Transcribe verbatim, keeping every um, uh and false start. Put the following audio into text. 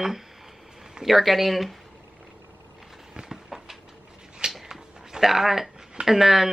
You're getting that, and then